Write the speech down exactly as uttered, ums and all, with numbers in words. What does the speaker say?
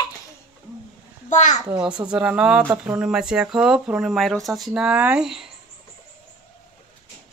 To osojorano ta phuruni mai chayakho, phuruni mai rok chachinai.